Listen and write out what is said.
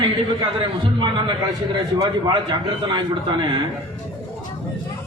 ಹಿಡಿಬೇಕಾದ್ರೆ ಮುಸಲ್ಮಾನನ್ನ ಕಳಿಸಿದ್ರೆ ಶಿವಾಜಿ ಬಹಳ ಜಾಗೃತನಾಗಿಬಿಡ್ತಾನೆ.